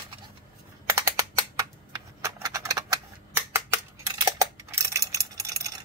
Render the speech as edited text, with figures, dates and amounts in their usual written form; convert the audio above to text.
(no speech)